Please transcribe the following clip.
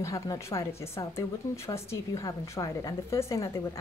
You have not tried it yourself. They wouldn't trust you if you haven't tried it. And the first thing that they would